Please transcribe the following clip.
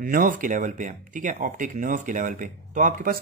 Nerve के level पे है, ठीक है, ऑप्टिक नर्व के लेवल पे, तो आपके पास।